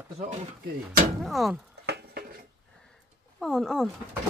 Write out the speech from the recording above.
Että se on ollut kiinni. No on. On.